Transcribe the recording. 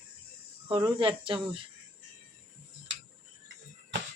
হলুদ 1 চামচ।